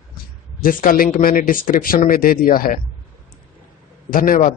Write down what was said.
जिसका लिंक मैंने डिस्क्रिप्शन में दे दिया है। धन्यवाद।